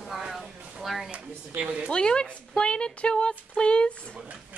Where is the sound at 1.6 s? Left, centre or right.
Right.